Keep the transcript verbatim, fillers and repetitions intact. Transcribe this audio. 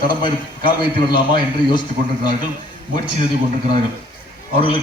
தடம் கால் வைத்து விடலாமா என்று யோசித்துக் கொண்டிருக்கிறார்கள், முயற்சி செய்து கொண்டிருக்கிறார்கள். அவர்களுக்கு.